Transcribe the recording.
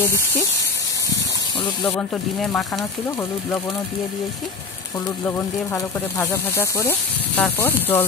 দিচ্ছি। হলুদ লবণ তো ডিমে মাখানো ছিল, হলুদ লবণও দিয়ে দিয়েছি। হলুদ লবণ দিয়ে ভালো করে ভাজা ভাজা করে তারপর জল।